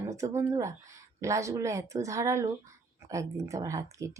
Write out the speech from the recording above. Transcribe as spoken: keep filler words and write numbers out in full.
জানো তো বন্ধুরা, গ্লাসগুলো এত ধারালো, একদিন তো আমার হাত কেটে।